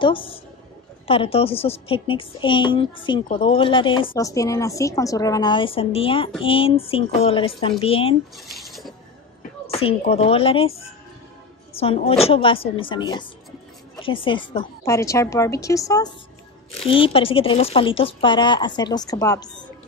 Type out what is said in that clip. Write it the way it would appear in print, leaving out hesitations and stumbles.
Para todos esos picnics en $5. Los tienen así con su rebanada de sandía en $5 también. $5. Son 8 vasos, mis amigas. ¿Qué es esto? Para echar barbecue sauce. Y parece que trae los palitos para hacer los kebabs.